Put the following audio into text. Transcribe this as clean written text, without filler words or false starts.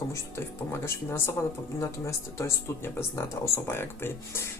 Komuś tutaj pomagasz finansowo, natomiast to jest studnia bez dna, ta osoba jakby.